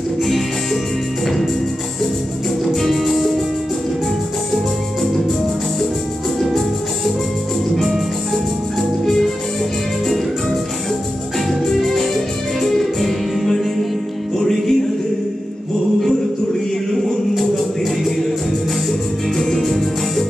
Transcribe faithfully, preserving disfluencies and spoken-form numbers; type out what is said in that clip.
மழை பொழிகிறது, ஒவ்வொரு துளியிலும் உன்முகம் தெரிகிறது.